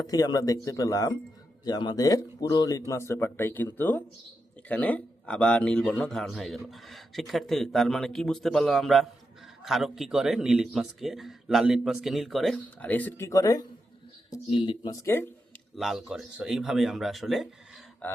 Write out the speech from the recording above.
আমরা দেখতে পেলাম যে আমাদের পুরো লিটমাস পেপারটাই কিন্তু এখানে আবার নীল বর্ণ ধারণ হয়ে গেল। শিক্ষার্থী, তার মানে কি বুঝতে পারলাম আমরা? ক্ষারক কি করে? নীল লিটমাসকে, লাল লিটমাসকে নীল করে, আর অ্যাসিড কি করে? নীল লিটমাসকে লাল করে। সো এইভাবেই আমরা আসলে